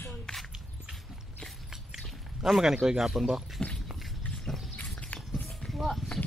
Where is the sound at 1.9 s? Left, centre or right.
Centre.